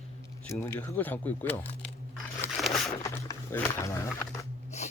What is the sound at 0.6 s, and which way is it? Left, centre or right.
Speech, centre.